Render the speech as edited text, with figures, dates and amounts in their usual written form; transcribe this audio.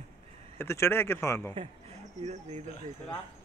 ये तो चढ़े कितों है तू? इधर से, इधर से।